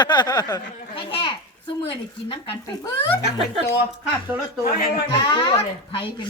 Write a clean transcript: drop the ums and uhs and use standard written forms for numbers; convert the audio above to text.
แท้ๆ ซุมื้อนี่กินนำกันไปเบิด กันเป็นตัว คาบตัวละตัว จ้า ไผเป็น